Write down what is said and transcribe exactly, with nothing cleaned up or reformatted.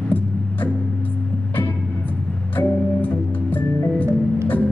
(no speech)